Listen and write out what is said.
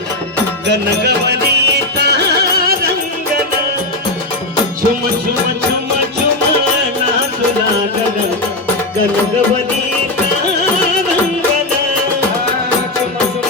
गणगवलीचा रंगल, झुम झुम झुम झुम नाचू लागल गणगवलीचा रंगल. झुम झुम.